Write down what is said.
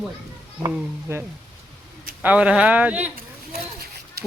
આ વરસાદ.